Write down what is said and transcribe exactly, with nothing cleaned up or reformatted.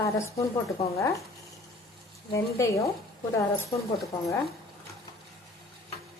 அரை ஸ்பூன் போட்டுக்கோங்க. வெந்தயம் ஒரு அரை ஸ்பூன் போட்டுக்கோங்க.